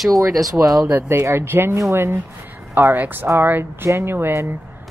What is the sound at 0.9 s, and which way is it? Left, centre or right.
Speech, right.